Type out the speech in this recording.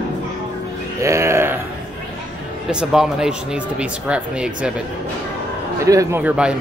Yeah. This abomination needs to be scrapped from the exhibit. They do have them over here by